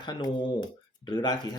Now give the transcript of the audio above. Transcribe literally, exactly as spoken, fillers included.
ธนู หรือราศี